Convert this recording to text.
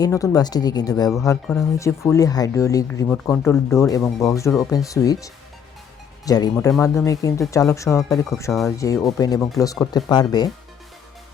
এই নতুন বাসটিতে কিন্তু ব্যবহার করা হয়েছে fully hydraulic remote control door এবং box door open switch, যা রিমোটের মাধ্যমে কিন্তু চালক সহকারে খুব সহজেই ওপেন এবং ক্লোজ করতে পারবে।